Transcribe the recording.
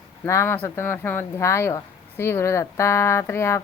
नाम सप्तमोऽध्याय. श्री गुरु दत्तात्रेय.